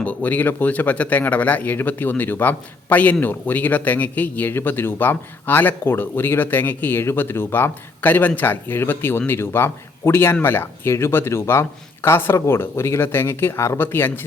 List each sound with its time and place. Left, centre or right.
0.0 s speech: centre